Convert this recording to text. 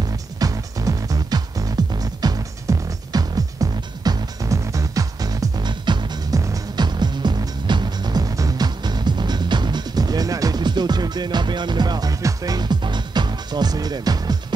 Yeah, Natalie, if you're still tuned in, I'll be home in about 15, so I'll see you then.